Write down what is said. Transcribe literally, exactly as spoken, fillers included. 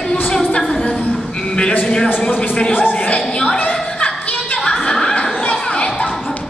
El museo está cerrado. Verá, señora, somos Misterios S A. Señora, ¿a quién llamamos? ¡Respeto!